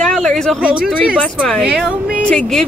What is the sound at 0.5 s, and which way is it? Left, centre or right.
Speech, centre.